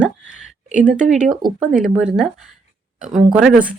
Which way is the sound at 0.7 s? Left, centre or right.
Right.